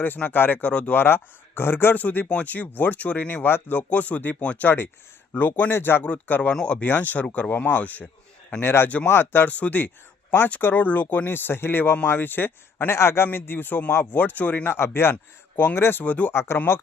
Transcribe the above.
કોંગ્રેસના કાર્યકરો દ્વારા ઘર ઘર સુધી પહોંચી વોટ ચોરીની વાત લોકો સુધી પહોંચાડી લોકોને જાગૃત કરવાનું અભિયાન શરૂ કરવામાં આવશે. અને રાજ્યમાં અત્યાર સુધી 5 કરોડ લોકોની સહી લેવામાં આવી છે અને આગામી દિવસોમાં વોટ ચોરીના અભિયાન કોંગ્રેસ વધુ આક્રમક.